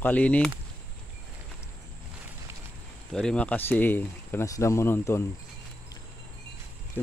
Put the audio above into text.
Kali ini. Terima kasih kerana sudah menonton.